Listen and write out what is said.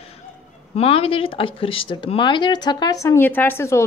Mavileri, ay karıştırdım. Mavileri takarsam yetersiz olacak.